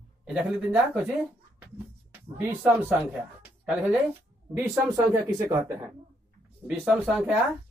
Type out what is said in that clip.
ये देख लीजिए जा कुछ विषम संख्या, क्या लिखल जाए? विषम संख्या किसे कहते हैं? विषम संख्या।